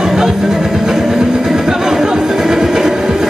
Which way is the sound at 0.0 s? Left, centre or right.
Centre.